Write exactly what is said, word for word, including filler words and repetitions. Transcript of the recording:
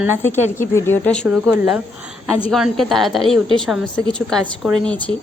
রান্না থেকে আর কি ভিডিওটা শুরু করলাম। আজকে অনেকটা তাড়াতাড়ি উঠে সমস্ত কিছু কাজ করে নিয়েছি।